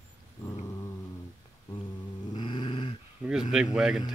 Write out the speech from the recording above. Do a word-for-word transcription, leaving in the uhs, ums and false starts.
Look at his big wagging